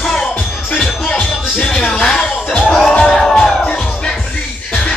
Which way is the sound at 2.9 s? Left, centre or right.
Centre.